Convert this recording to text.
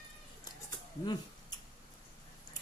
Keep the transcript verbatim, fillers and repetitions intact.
Mm.